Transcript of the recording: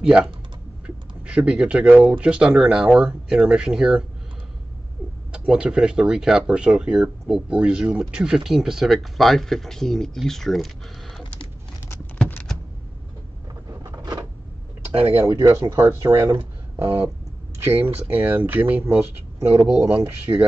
Yeah, should be good to go. Just under an hour intermission here. Once we finish the recap or so here, we'll resume at 2:15 Pacific, 5:15 Eastern. And again, we do have some cards to random. James and Jimmy, most notable amongst you guys.